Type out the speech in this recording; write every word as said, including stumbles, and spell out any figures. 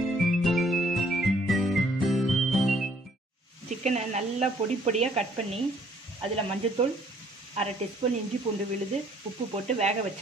சிக்கனை நல்லா பொடி பொடியாக கட் பண்ணி அதில் மஞ்சத்தூள், அரை டீஸ்பூன் இஞ்சி பூண்டு விழுது, உப்பு போட்டு வேக வச்சு.